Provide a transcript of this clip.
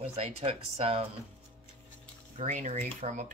Was I took some greenery from a